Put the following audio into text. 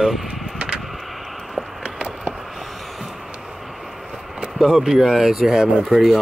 I hope you guys are having a pretty